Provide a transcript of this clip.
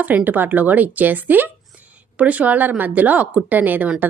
Front పార్ట్లో కూడా ఇచ్చేసి ఇప్పుడు షోల్డర్ మధ్యలో ఒక కుట్టు అనేది ఉంటుంది.